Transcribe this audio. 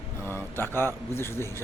টাকা বুঝে সুঝে হিসাব।